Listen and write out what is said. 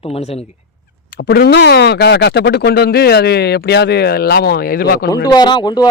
மனுஷனுக்கு. அப்படி இருந்தும் கஷ்டப்பட்டு கொண்டு வந்து அது எப்படியாவது லாபம் எதிர்பார்க்கணும். கொண்டு வரோம்.